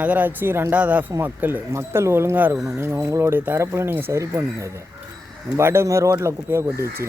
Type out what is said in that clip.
நகராட்சி, ரெண்டாவது ஆஃப் மக்கள். மக்கள் ஒழுங்காக இருக்கணும். நீங்கள் உங்களுடைய தரப்பில் நீங்கள் சரி பண்ணுங்கள். அதை பாட்டுமே ரோட்டில் குப்பையாக கொட்டி வச்சு.